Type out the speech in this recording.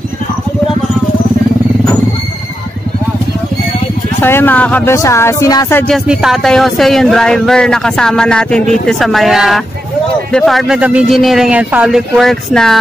So ayan mga kabes, sinasuggest ni Tatay Jose yung driver na kasama natin dito sa may Department of Engineering and Public Works na